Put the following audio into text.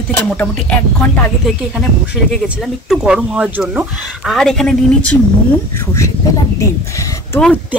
থেকে মোটামুটি 1 ঘন্টা আগে থেকে এখানে বসে রেখে গেছিলাম একটু গরম হওয়ার জন্য। আর এখানে নিয়ে নিচ্ছি নুন, সর্ষের তেল আর ডিম। তো।